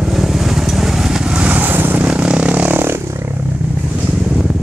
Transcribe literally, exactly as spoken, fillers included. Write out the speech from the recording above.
(no speech)